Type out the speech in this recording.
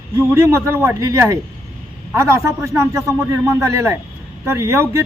एवढी मजल वाढलेली आहे. आज असा प्रश्न आमच्यासमोर निर्माण झालेला आहे. तर योग्य.